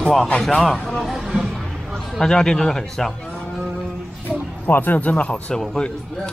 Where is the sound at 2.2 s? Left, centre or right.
Centre.